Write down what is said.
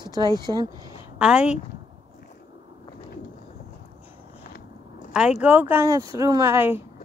Situation. I go kind of through my